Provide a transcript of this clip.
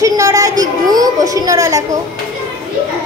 বসির নড়ায় দিগ্ধু, বসির নড়ায় লেখো।